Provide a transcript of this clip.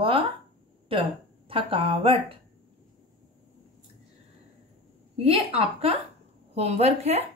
ट, थकावट। ये आपका होमवर्क है।